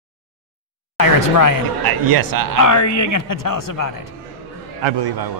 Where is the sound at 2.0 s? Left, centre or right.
Right.